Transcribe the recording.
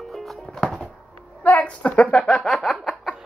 Next!